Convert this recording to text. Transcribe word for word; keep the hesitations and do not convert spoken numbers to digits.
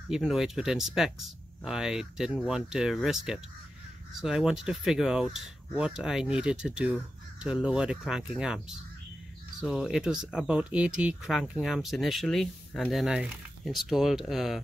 Even though it's within specs, I didn't want to risk it. So I wanted to figure out what I needed to do to lower the cranking amps. So it was about eighty cranking amps initially, and then I installed a